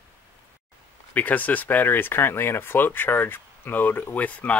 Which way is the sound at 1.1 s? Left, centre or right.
Left.